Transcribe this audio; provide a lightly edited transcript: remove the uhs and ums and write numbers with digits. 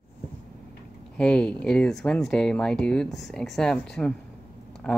Hey, it is Wednesday, my dudes, except,